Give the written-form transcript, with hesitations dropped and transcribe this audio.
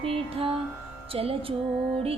पीठा चलचूडी.